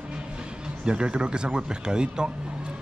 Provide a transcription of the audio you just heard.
Y acá creo que es algo de pescadito.